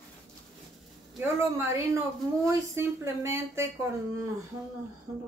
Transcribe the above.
Yo lo marino muy simplemente con un